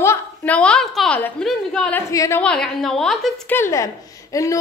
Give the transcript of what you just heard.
نوال قالت، منو اللي قالت؟ هي نوال، يعني نوال تتكلم انه.